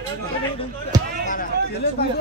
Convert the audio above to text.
Tiến lên.